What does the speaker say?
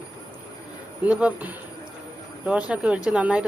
ഇന്നിപ്പം ലോഷനൊക്കെ ഒഴിച്ച് നന്നായിട്ട്.